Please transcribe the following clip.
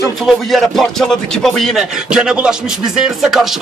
Flow'u yere parçaladı ki baba yine. Gene bulaşmış bize irse karşı.